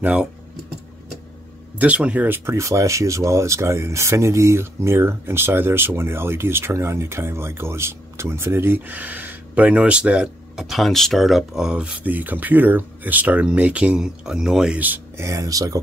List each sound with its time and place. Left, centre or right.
0.0 s speech: centre
1.8 s speech: centre
2.2 s speech: right; by 14.8 s centre
15.1 s speech: right